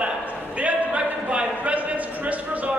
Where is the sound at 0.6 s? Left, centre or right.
Right.